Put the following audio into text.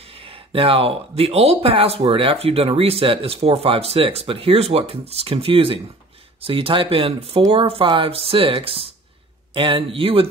Now, the old password after you've done a reset is 456, but here's what's confusing. So you type in 456, and you would